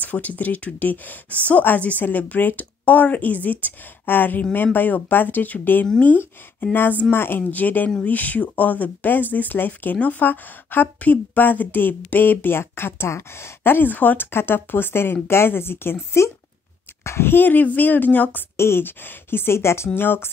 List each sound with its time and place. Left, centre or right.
0.0 s speech: left
17.0 s speech: left
17.3 s speech: left
18.6 s a woman's voice: left
19.9 s speech: left